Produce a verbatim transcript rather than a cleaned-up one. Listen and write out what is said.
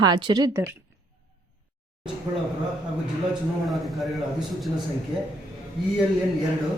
ಹಾಜರಿದ್ದರು. ಚಿಕ್ಕಬಳ್ಳಾಪುರ ಹಾಗೂ ಜಿಲ್ಲಾ ಚುನಾವಣಾಧಿಕಾರಿಗಳ ಅಧಿಸೂಚನಾ ಸಂಖ್ಯೆ E L N ಎರಡು.